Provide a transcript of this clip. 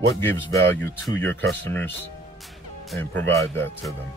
What gives value to your customers and provide that to them.